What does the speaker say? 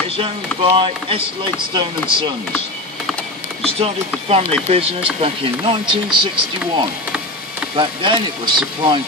Is owned by S. Ladstone and Sons. We started the family business back in 1961. Back then it was supplying